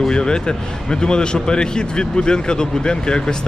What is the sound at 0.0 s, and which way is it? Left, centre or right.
Speech, left.